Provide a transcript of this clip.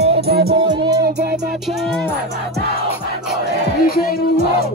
Vai morrer ou vai matar? Vai matar ou vai morrer? Ligeiro.